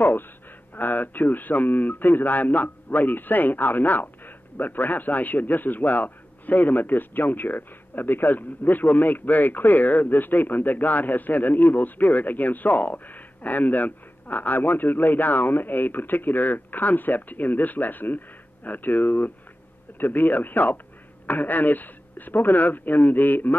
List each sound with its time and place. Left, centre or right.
0.0 s speech: left